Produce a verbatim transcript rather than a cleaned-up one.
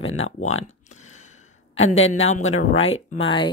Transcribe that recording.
not one. And then now I'm gonna write my